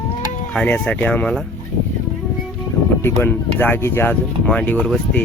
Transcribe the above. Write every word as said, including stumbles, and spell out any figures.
खाण्यासाठी आम्हाला. गुड्डी पण जागीची अजून मांडीवर बसते.